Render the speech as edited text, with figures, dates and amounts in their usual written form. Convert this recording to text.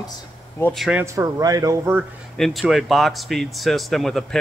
Will transfer right over into a box feed system with a